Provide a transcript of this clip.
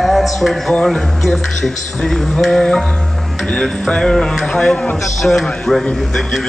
Cats were born to give chicks fever. Be it Fahrenheit or centigrade, they give.